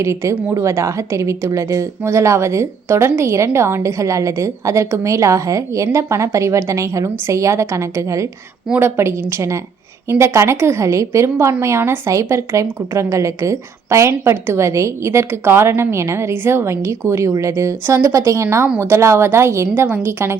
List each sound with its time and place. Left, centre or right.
0.0 s speech: right
8.8 s a woman's voice: right